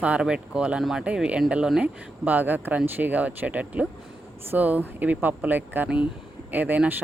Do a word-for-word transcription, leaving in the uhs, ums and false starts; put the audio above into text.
ఆరబెట్టుకోవాలన్నమాట. ఇవి ఎండలోనే బాగా క్రంచీగా వచ్చేటట్లు. సో ఇవి పప్పులకు కానీ ఏదైనా.